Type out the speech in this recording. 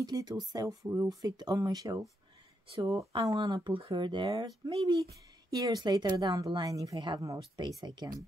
Little self will fit on my shelf, so I wanna put her there. Maybe years later down the line, if I have more space, I can.